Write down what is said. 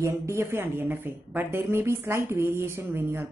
DFA and NFA, but there may be slight variation when you are